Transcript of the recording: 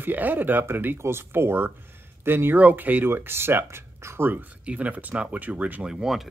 If you add it up and it equals 4, then you're okay to accept truth, even if it's not what you originally wanted.